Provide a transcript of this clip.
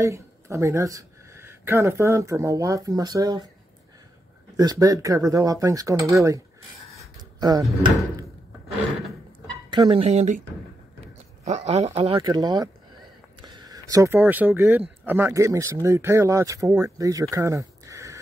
I mean, that's kind of fun for my wife and myself. This bed cover, though, I think is going to really come in handy. I like it a lot. So far, so good. I might get me some new taillights for it. These are kind of